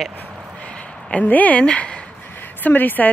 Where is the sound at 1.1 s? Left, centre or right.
Left.